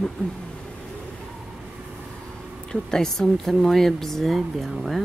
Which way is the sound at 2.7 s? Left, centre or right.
Centre.